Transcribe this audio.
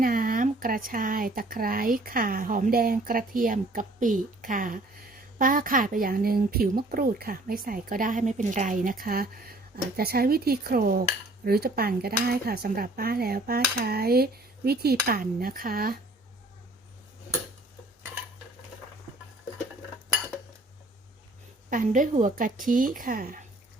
น้ำกระชายตะไคร้ข่าหอมแดงกระเทียมกะปิค่ะ ป้าขาดไปอย่างหนึ่งผิวมะกรูดค่ะ ไม่ใส่ก็ได้ไม่เป็นไรนะคะ จะใช้วิธีโขลกหรือจะปั่นก็ได้ค่ะสำหรับป้าแล้วป้าใช้วิธีปั่นนะคะ ปั่นด้วยหัวกะทิค่ะ